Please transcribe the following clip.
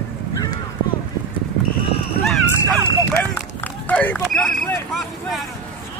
There you go, baby. There you go.